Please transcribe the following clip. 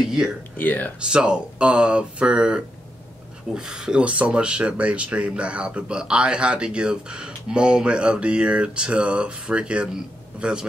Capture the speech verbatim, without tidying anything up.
Year. Yeah. So, uh, for oof, it was so much shit mainstream that happened, but I had to give moment of the year to freaking Vince.